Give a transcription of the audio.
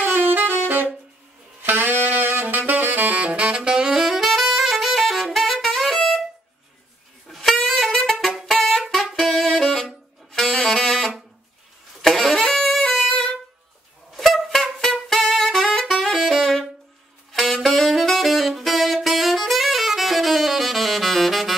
(no speech)